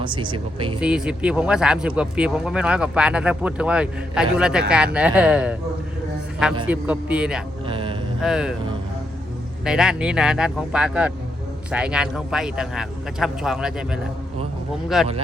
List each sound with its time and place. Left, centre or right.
0.0 s speech: centre
0.8 s speech: centre
6.7 s speech: centre
7.7 s mantra: centre
8.2 s speech: centre
9.6 s speech: centre